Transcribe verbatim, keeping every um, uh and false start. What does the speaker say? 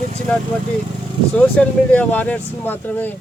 ఇచ్చినటువంటి social media warriors మాత్రమే.